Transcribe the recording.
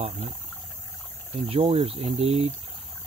Allotment. Enjoyers indeed.